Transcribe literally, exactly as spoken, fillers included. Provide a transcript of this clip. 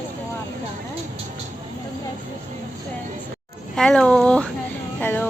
Hello hello.